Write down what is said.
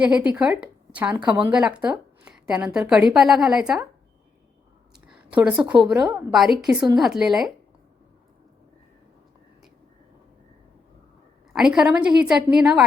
हे तिखट छान खमंग लागतं. त्यानंतर कढीपाला घालायचा, थोडंसं खोबरं बारीक खिसून घातलेलं आहे. आणि खरं म्हणजे ही चटणी ना.